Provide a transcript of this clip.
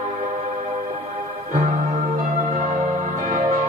(no speech)